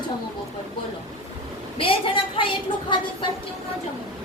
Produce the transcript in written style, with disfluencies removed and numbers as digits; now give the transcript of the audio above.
જમું બપોર, બોલો. બે જણા ખાય એટલું ખાધું, પછી હું ન જમું.